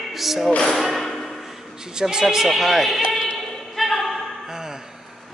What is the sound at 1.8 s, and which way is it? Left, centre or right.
Speech, centre.